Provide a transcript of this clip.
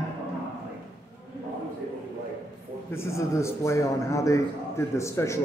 This is a display on how they did the special